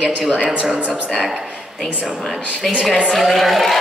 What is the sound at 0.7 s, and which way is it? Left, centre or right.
Speech, right.